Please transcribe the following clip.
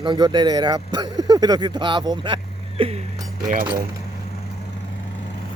น้องยศได้เลยนะครับ ไม่ต้องติดต่อหาผมนะ นี่ครับผม